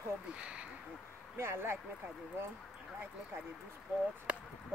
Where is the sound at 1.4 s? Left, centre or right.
Right.